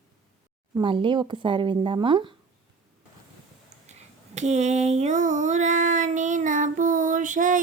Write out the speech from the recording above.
మళ్ళీ ఒకసారి విందామా? కేయూరాణి న భూష.